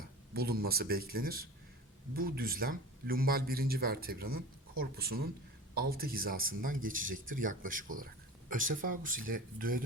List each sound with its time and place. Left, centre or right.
0.3 s speech: right